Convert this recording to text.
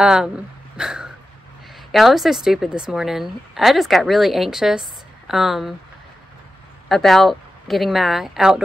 Yeah, I was so stupid this morning. I just got really anxious about getting my